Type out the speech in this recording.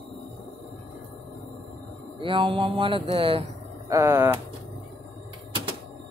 You don't want one of the